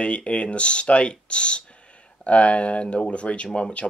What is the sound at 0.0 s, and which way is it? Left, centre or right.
Speech, left.